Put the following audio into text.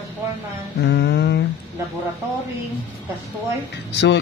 Foreman, laboratory, kastoy. So,